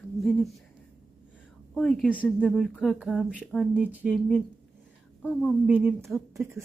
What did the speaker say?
Benim. Oy gözünden uyku akarmış anneciğimin. Aman benim tatlı kızım.